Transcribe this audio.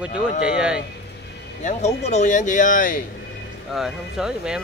Cô chú anh chị ơi. Dáng thú có đuôi nha anh chị ơi. Rồi thông số giùm em.